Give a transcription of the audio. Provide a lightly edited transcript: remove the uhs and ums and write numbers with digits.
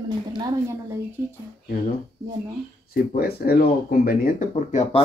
Me lo internaron, ya no le di chicha. Ya no. Ya no. Sí, pues, es lo conveniente porque aparte.